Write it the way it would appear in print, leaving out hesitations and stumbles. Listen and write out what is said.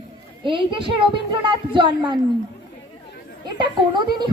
এই দেশে রবীন্দ্রনাথ জন্মাননি, এটা কোনোদিনই।